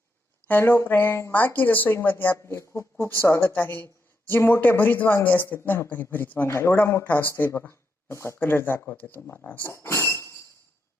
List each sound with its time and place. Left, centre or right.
0.6 s a woman's voice: left
2.6 s a woman's voice: left
6.5 s speech: left
7.0 s speech: left
8.4 s a woman's voice: left
9.7 s clink: left